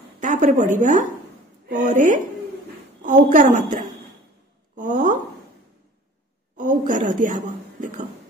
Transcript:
ତାପରେ ପଢିବା କରେ ଔକାର ମାତ୍ରା। କ ଔକାର ଦିଆହବ। ଦେଖ।